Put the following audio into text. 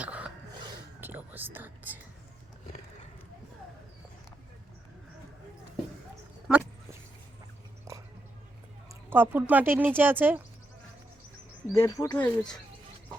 কি অবস্থা হচ্ছে। ক ফুট মাটির নিচে আছে? 1.5 ফুট হয়ে গেছে।